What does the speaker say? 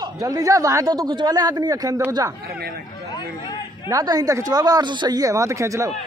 जल्दी जा, वहां तो तू खिंचवा ले, हाथ नहीं खींच देखो जा ना तो यहीं तक खिंचवाओ और तो सही है, वहां तक खींच लो।